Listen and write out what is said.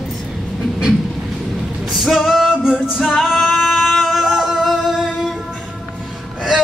Summertime.